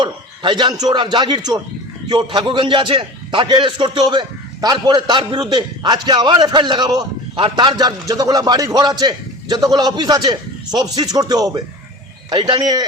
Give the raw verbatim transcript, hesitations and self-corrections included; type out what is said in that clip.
ফাইজান চোর আর জাহাঙ্গীর চোর কেউ ঠাকুরগঞ্জে আছে, তাকে অ্যারেস্ট করতে হবে। তারপরে তার বিরুদ্ধে আজকে আবার এফআইআর লাগাবো। আর তার যার যতগুলো বাড়ি ঘর আছে, যতগুলো অফিস আছে, সব সিজ করতে হবে। এটা নিয়ে।